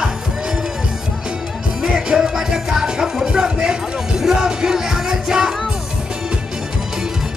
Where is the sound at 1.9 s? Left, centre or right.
Centre.